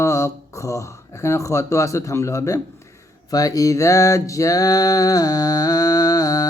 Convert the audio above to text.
খ, এখানে খ তো আছে, থামলে হবে। ফাইযা।